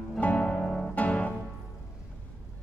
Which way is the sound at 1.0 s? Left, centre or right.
Left.